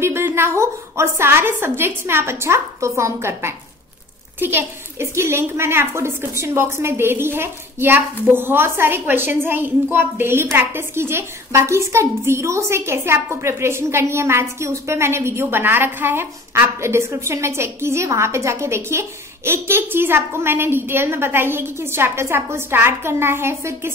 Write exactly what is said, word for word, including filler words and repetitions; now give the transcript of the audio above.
भी बिल्ड ना हो और सारे सब्जेक्ट्स में आप अच्छा परफॉर्म कर पाए। ठीक है, इसकी लिंक मैंने आपको डिस्क्रिप्शन बॉक्स में दे दी है। ये आप बहुत सारे क्वेश्चंस हैं, इनको आप डेली प्रैक्टिस कीजिए। बाकी इसका जीरो से कैसे आपको प्रिपरेशन करनी है मैथ्स की, उस पर मैंने वीडियो बना रखा है, आप डिस्क्रिप्शन में चेक कीजिए, वहां पे जाके देखिए। एक एक चीज आपको मैंने डिटेल में बताई है कि किस चैप्टर से आपको स्टार्ट करना है, फिर किस।